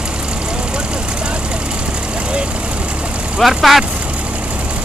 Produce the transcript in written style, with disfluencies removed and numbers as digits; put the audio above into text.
Varpats!